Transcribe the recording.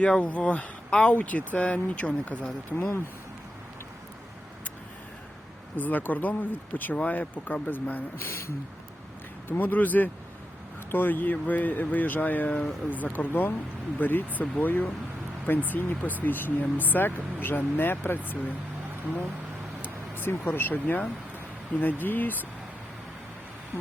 Я в ауті, це нічого не казати. Тому за кордоном відпочиває поки без мене. Тому, друзі, хто виїжджає за кордон, беріть з собою пенсійні посвідчення. МСЕК вже не працює. Тому всім хорошого дня і надіюсь,